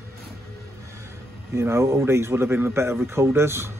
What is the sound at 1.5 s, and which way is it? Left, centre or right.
Speech, right.